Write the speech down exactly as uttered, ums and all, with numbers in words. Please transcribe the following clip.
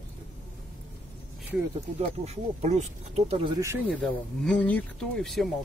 Все это куда-то ушло, плюс кто-то разрешение давал, ну никто, и все молчат.